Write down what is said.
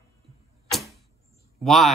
Why?